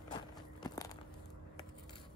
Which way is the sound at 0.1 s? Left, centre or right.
Centre.